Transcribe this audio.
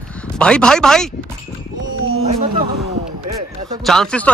भाई भाई भाई, चांसेस तो।